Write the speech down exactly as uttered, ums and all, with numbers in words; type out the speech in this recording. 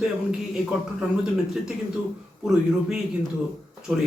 এমনকি এই কট্টর ডানপন্থী নেতৃত্বে কিন্তু পুরো ইউরোপেই কিন্তু ছড়িয়ে।